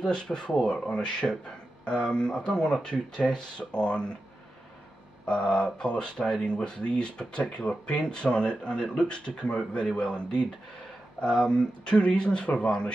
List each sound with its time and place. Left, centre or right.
0.0 s speech: left
1.2 s speech: centre
1.9 s speech: left
5.2 s speech: left
11.4 s speech: left